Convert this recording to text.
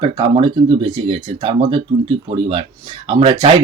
কামড়ে কিন্তু বেঁচে গেছেন, তার মধ্যে 3টি পরিবার। আমরা চাই।